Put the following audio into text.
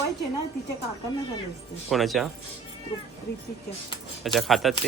पाहिजे ना, तिच्या काकांना झाले असते. कोणाच्या? प्रीतीच्या. अच्छा, खातात ते.